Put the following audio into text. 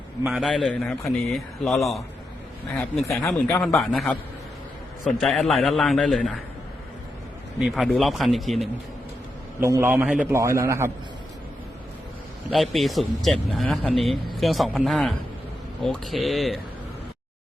มาได้เลยนะครับคันนี้ล้อๆนะครับ159,000 บาทนะครับ สนใจ add ไลน์ด้านล่างได้เลยนะ นี่พาดูรอบคันอีกทีหนึ่ง ลงล้อมาให้เรียบร้อยแล้วนะครับ ได้ปี 07 นะคันนี้เครื่อง 2005 โอเค